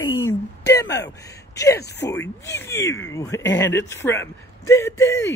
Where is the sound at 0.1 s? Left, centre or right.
Left.